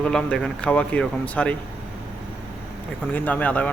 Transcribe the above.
করলাম, দেখেন খাওয়া কীরকম সারি। এখন কিন্তু আমি আধা ঘন্টা।